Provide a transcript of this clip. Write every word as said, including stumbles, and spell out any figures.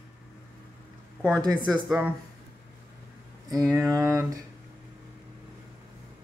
Quarantine system, and